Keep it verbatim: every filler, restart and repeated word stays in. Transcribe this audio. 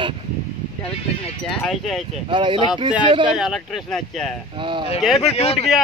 Electrician अच्छा है। ऐसे ऐसे और इलेक्ट्रीशियन सबसे अच्छा इलेक्ट्रिशियन अच्छा है। हाँ। केबल टूट गया।